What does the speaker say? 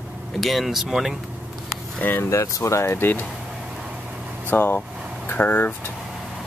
Again this morning, and that's what I did. It's all curved.